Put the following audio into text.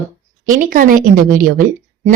இன்னைக்கான இந்த வீடியோவில்